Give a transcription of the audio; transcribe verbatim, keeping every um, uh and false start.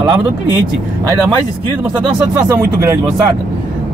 Palavra do cliente, ainda mais inscrito, moçada, é uma satisfação muito grande, moçada.